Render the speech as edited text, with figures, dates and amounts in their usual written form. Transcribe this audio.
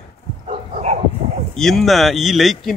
ഇന്ന് ഈ ലേക്കിന്റെ